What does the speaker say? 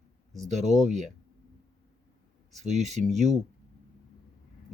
Здоров'я, свою сім'ю.